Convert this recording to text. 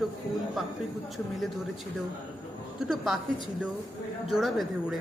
ফুল পাপড়িগুচ্ছ মেলে ধরেছিল, দুটো পাখি ছিল জোড়া বেঁধে উড়ে।